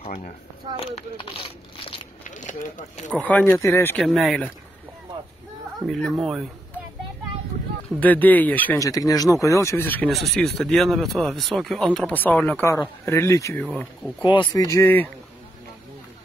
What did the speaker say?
Kochanie tai reiškia meilę. Mylimoji. D-Day jie švenčia, tik nežinau kodėl, čia visiškai nesusijus ta diena, bet va, visokių antro pasaulinio karo relikvijų. Va, kulkosvaidžiai.